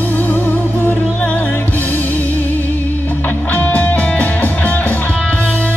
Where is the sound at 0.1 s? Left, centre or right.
Left.